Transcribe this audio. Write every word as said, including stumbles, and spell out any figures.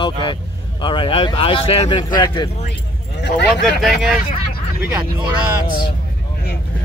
Okay. All right. I, I stand been corrected. But one good thing is we got donuts.